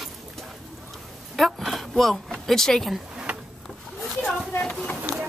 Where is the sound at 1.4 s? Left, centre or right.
Centre.